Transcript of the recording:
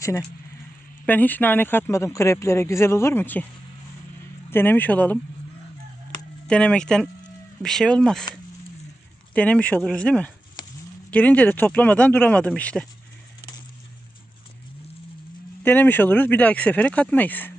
İçine. Ben hiç nane katmadım kreplere. Güzel olur mu ki? Denemiş olalım. Denemekten bir şey olmaz. Denemiş oluruz, değil mi? Gelince de toplamadan duramadım işte. Denemiş oluruz. Bir dahaki sefere katmayız.